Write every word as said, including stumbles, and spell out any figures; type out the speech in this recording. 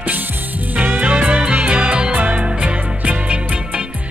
You know we are one brethren.